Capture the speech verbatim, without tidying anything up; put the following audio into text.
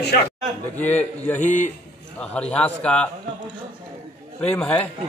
देखिए, यही हरिहांस का प्रेम है।